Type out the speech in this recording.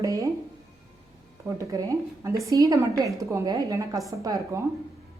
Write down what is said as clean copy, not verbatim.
போட்டுக்கிறேன். அந்த சீடை மட்டும் எடுத்துக்கோங்க, இல்லைன்னா கசப்பாக இருக்கும்.